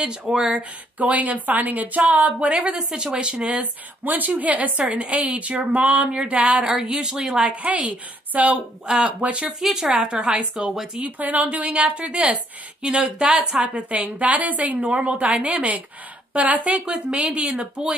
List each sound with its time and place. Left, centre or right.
0.0 s a woman's voice: right
1.0 s a woman's voice: right
2.7 s a woman's voice: right
4.0 s a woman's voice: right
6.6 s a woman's voice: centre; by 8.5 s right
8.8 s a woman's voice: centre
9.2 s a woman's voice: right
9.8 s a woman's voice: right
11.0 s a woman's voice: right